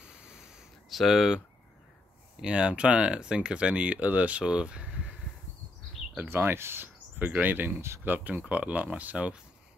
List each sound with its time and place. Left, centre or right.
0.0 s a sound: centre
2.3 s speech: centre
6.2 s speech: right; by 9.4 s centre